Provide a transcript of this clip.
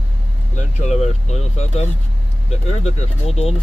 Lencselevest nagyon szeretem, de érdekes módon.